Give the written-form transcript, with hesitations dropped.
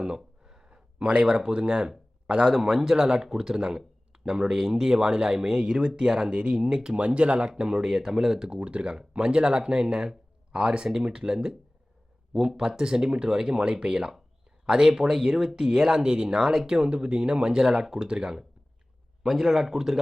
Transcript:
இருந்தோம். மழை வரப்போகுதுங்க, அதாவது மஞ்சள் அலர்ட் கொடுத்துருந்தாங்க. நம்மளுடைய இந்திய வானிலை ஆய்வு மையம் 26ஆம் தேதி இன்னைக்கு மஞ்சள் அலர்ட் நம்மளுடைய தமிழகத்துக்கு கொடுத்துருக்காங்க. மஞ்சள் அலர்ட்னா என்ன? 6 சென்டிமீட்டர்லேருந்து 10 சென்டிமீட்டர் வரைக்கும் மழை பெய்யலாம். அதே போல் 27ஆம் தேதி நாளைக்கே வந்து பார்த்திங்கன்னா மஞ்சள் அலர்ட் கொடுத்துருக்காங்க. மஞ்சள் அலர்ட் கொடுத்துருக்காங்க.